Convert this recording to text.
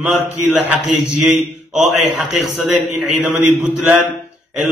Markii la xaqiijiyey oo ay xaqiiqsadeen in ciidamadii Puntland.